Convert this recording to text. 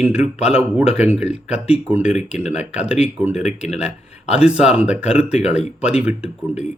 இன்று பல ஊடகங்கள் கத்திக் கொண்டிருக்கின்றன, கதறிக் கொண்டிருக்கின்றன, அது சார்ந்த கருத்துக்களை பதிவிட்டு கொண்டு.